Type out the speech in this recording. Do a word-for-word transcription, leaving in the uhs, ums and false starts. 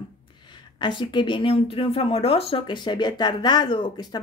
Así que viene un triunfo amoroso que se había tardado o que estaba